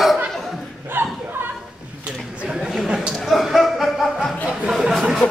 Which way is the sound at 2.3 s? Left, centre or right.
Right.